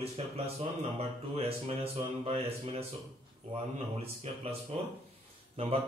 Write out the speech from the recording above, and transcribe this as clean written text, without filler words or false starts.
Square plus 1, number 2 s minus 1 by s minus 1 whole square plus 4, number.